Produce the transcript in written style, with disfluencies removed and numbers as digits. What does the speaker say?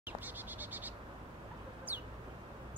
(no speech)